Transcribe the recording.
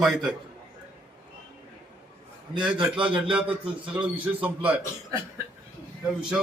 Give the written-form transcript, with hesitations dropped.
माहीत आहे आणि हे घटना घडल्या तर सगळा विषय संपलाय. त्या विषयावर.